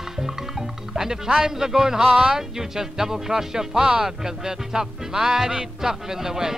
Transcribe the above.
And if times are going hard, you just double-cross your pard, 'cause they're tough, mighty tough in the West.